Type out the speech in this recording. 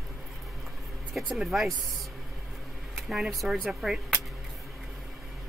Let's get some advice. Nine of Swords upright.